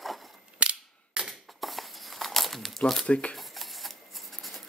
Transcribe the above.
The plastic.